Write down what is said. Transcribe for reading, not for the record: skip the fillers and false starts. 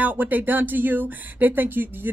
Out what they done to you. They think you.